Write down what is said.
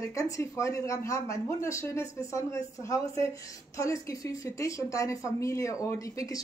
Ganz viel Freude dran haben, ein wunderschönes, besonderes Zuhause, tolles Gefühl für dich und deine Familie und ich bin gespannt.